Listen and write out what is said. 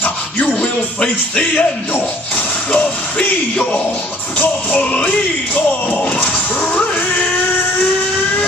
You will face the end-all, the be-all, the please-all,